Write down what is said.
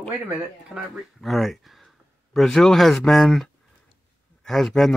Wait a minute. Can I read? All right. Brazil has been the